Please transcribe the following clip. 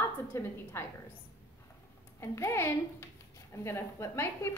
Lots of Timothy Tigers. And then I'm going to flip my paper.